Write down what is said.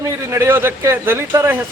ಮೀರಿ ನಡೆಯೋದಕ್ಕೆ ದಲಿತರ ಹೆಸರು.